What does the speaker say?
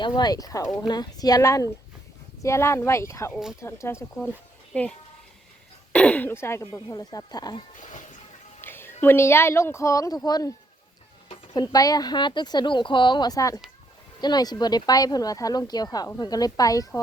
เอาไว้เขานะเสียล้าน เสียล้านไว้เขาท่านเจ้าทุกคนเด้ ลูกชายกับเบิ่งโทรศัพท์ถ่า มื้อนี้ยายลงของทุกคน เพิ่นไปหาตึกสะดุ้งของว่าซั่น เจ้าหน่อยสิบ่ได้ไปเพิ่นว่าถ้าลงเกี่ยวเขาเพิ่นก็เลยไปค